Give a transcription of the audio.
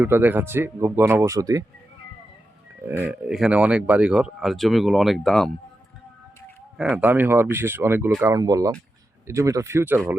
ভিউটা দেখাচ্ছি, খুব ঘনবসতি। এখানে অনেক বাড়িঘর আর জমিগুলো অনেক দাম। হ্যাঁ, দামি হওয়ার বিশেষ অনেকগুলো কারণ বললাম। এই জমিটার ফিউচার ভালো।